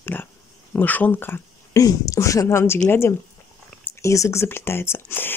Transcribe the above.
Да, мышонка. Уже на ночь глядя, язык заплетается.